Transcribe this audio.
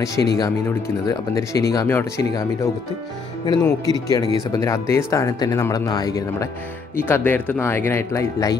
ഷെനിഗാമി എന്ന് വിളിക്കുന്നത്. അപ്പം എന്തായാലും ഷെനിഗാമി അവിടെ ഷെനിഗാമി ലോകത്ത് ഇങ്ങനെ നോക്കിയിരിക്കുകയാണ് കേസ്. അപ്പം എന്തായാലും അതേ സ്ഥാനത്ത് തന്നെ നമ്മുടെ നായകൻ, നമ്മുടെ ഈ കഥയത്തെ നായകനായിട്ടുള്ള ലൈറ്റ്